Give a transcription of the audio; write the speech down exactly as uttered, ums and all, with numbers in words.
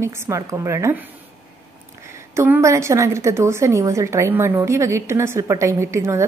Mix ಮಾಡ್ಕೊಂಬಿಡೋಣ. ತುಂಬಾ ಚೆನ್ನಾಗಿರುತ್ತೆ ದೋಸೆ, ನೀವು ಒಂದ್ಸಲ ಟ್ರೈ ಮಾಡಿ ನೋಡಿ. ಇವಾಗ ಹಿಟ್ಟನ್ನ ಸ್ವಲ್ಪ ಟೈಮ್ ಇಟ್ಟಿದ್ನ ಒಂದು.